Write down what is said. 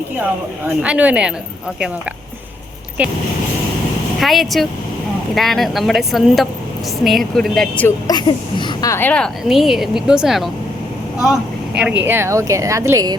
അനു തന്നെയാണ്. ഓക്കെ, നോക്കാം. ഹായ് അച്ചു, ഇതാണ് നമ്മുടെ സ്വന്തം സ്നേഹക്കൂടിന്റെ അച്ചു. ആ എടാ, നീ ബിഗ് ബോസ് കാണോ? ഇറങ്ങി. ആ ഓക്കെ. അതിലേ.